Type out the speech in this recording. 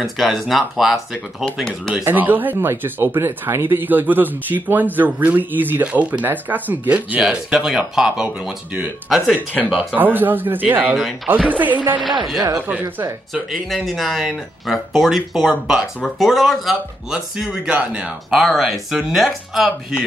Guys, it's not plastic, but the whole thing is really solid. And then go ahead and just open it a tiny bit. You can, like with those cheap ones, they're really easy to open. That's got some give to it. Yeah, it's definitely going to pop open once you do it. I'd say 10 bucks on that. I was going to say, yeah, I was going to say $8.99. $8.99. Yeah, that's what I was going to say. So $8.99, we're at 44 bucks. So we're $4 up. Let's see what we got now. All right, so next up here,